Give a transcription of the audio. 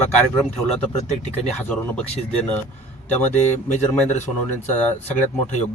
कार्यक्रम ठेवला तर प्रत्येक ठिकाणी हजारोनं बक्षीस देणं, त्यामध्ये मेजर महेंद्र सोनवणेंचा सगळ्यात मोठं योगदान.